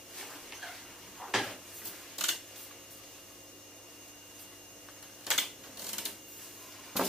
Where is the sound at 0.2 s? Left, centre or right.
Centre.